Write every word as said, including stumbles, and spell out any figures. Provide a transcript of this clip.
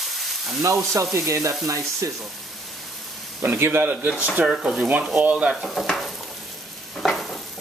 And now Celty getting that nice sizzle. Gonna give that a good stir because we want all that.